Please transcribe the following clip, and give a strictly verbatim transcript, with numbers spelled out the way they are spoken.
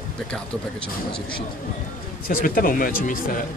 Peccato perché ci erano quasi riusciti. Si aspettava un match, mister?